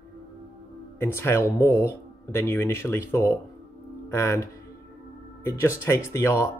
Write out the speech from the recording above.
entail more than you initially thought, and it just takes the art